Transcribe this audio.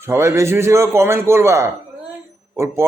সবাই বেশি বেশি করে কমেন্ট করবা। ওর।